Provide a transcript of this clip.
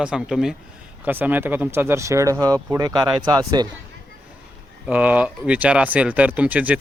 सांगतो मी कसं माहिती आहे का, तुमचा जर शेड पुढे करायचा असेल, विचार असेल तर तुमचे जे.